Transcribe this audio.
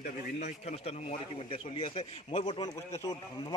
বিভিন্ন শিক্ষানুষ্ঠানসমূহত ইতিমধ্যে চলি আছে। মই বৰ্তমান উপস্থিত আছোঁ ধমধমা।